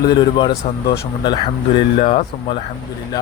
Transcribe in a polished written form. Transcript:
ഇതിൽ ഒരുപാട് സന്തോഷമുണ്ട്. അൽഹംദുലില്ലാ സുമ്മ അൽഹംദുലില്ലാ.